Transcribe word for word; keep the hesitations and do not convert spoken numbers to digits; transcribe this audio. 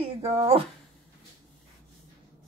You go.